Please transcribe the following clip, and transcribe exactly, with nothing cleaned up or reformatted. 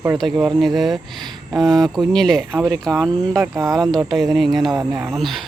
അപ്പോഴത്തേക്ക് പറഞ്ഞത് കുഞ്ഞിലെ അവർ കണ്ട കാലം തൊട്ടേ ഇതിന് ഇങ്ങനെ തന്നെയാണെന്ന്.